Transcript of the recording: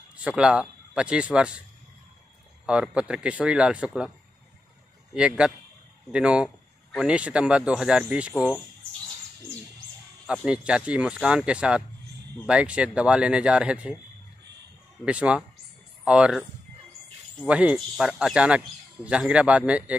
शुक्ला 25 वर्ष और पुत्र किशोरी लाल शुक्ला, ये गत दिनों 19 सितंबर 2020 को अपनी चाची मुस्कान के साथ बाइक से दवा लेने जा रहे थे बिस्वा, और वहीं पर अचानक जहांगीराबाद में एक।